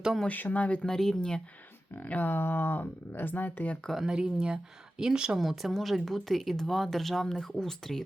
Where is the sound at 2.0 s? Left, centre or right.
Left.